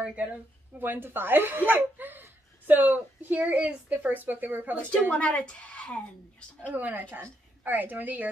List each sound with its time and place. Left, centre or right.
0.0 s speech: right
5.1 s a woman's voice: centre
6.7 s a woman's voice: right